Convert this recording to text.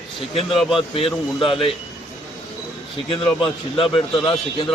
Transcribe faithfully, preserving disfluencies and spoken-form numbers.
సికింద్రాబాద్ పేరు ఉండాలి. సికింద్రాబాద్ జిల్లా పెడతారా? సికింద్రాబాద్.